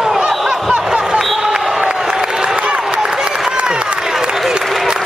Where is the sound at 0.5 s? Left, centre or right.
Right.